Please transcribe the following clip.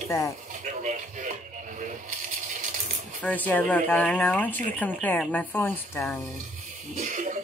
Effect. First, yeah, look, I want you to compare. My phone's dying.